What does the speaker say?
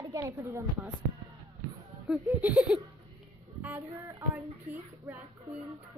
Again, I put it on pause. Add her on Peak Rat Queen.